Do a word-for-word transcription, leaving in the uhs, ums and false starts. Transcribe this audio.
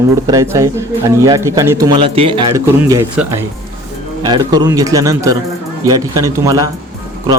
Download करायचं आहे आणि या ठिकाणी तुम्हाला ते ॲड करून घ्यायचं आहे. ॲड करून घेतल्यानंतर या ठिकाणी तुम्हाला क्रॉप.